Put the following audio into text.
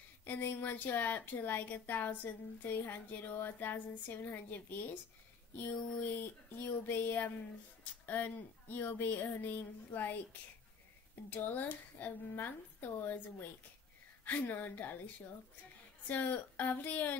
And then once you're up to like 1,300 or 1,700 views, you'll be earning like $1 a month or as a week. I'm not entirely sure. So after you earn